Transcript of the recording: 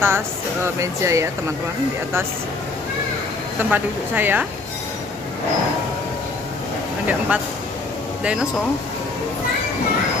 Atas meja ya teman-teman, di atas tempat duduk saya ada 4 dinosaur.